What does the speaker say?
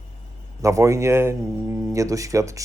Na wojnie nie doświadczyłem.